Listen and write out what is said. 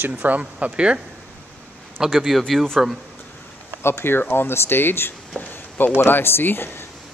From up here. I'll give you a view from up here on the stage, but what I see.